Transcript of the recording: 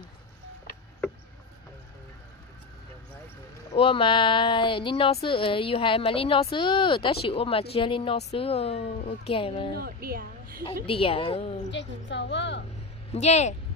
Ua mà đi nó sư, yêu hai mà đi nó sư, ta chỉ ua mà chia đi nó sư, ok mà. Địa. Yeah.